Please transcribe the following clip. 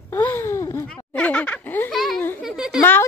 Mau.